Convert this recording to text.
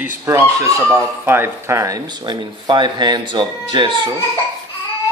This process about 5 times, I mean 5 hands of gesso.